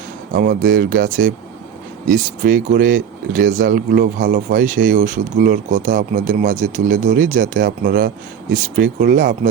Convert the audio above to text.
আমাদের গাছে স্প্রে করে রেজাল্টগুলো ভালো পাই, সেই ওষুধগুলোর কথা আপনাদের মাঝে তুলে ধরি, যাতে আপনারা স্প্রে করলে আপনাদের।